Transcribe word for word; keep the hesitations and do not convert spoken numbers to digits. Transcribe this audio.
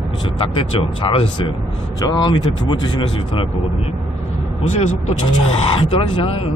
그렇죠. 딱 됐죠. 잘하셨어요. 저 밑에 두 번째 신호에서 유턴할 거거든요. 보세요. 속도 천천히 떨어지잖아요.